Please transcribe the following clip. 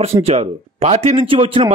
విమర్శించారు. పార్టీ నుంచి వచ్చిన